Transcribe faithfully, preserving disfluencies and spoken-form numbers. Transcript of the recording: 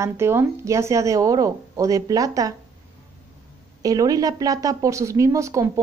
Panteón, ya sea de oro o de plata. El oro y la plata por sus mismos componentes.